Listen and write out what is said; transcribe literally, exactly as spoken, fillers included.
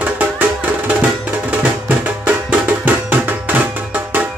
(no speech)